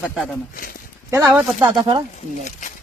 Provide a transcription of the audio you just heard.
પત્તા તમે પેલા હવે પત્તા હતા ખરા?